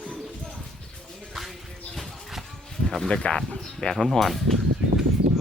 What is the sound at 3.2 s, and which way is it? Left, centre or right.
Speech, left.